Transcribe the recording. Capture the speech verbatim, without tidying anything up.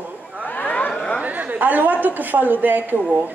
Alwato ke falu de ke wo.